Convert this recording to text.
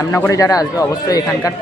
শ্যামনগরে যারা আসবে অবশ্যই এখানকার।